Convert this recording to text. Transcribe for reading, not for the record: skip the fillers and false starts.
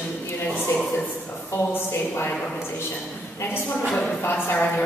In the United States that's a full statewide organization. And I just wonder what your thoughts are on the